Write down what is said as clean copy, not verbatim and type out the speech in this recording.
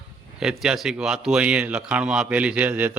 ઐતિહાસિક વાતો અહીં લખાણમાં આપેલી છે જે.